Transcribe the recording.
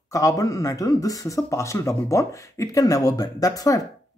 Carbon, nitrogen, this is a partial double bond. It can never bend. That's why I've